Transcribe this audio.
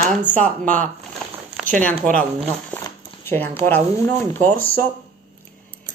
Ma ce n'è ancora uno, ce n'è ancora uno in corso.